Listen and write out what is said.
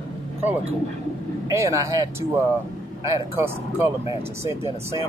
Color Coat. And I had a custom color match. I sent in a sample.